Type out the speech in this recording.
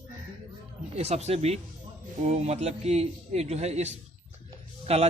ये सबसे भी वो मतलब कि ये जो है इस कला।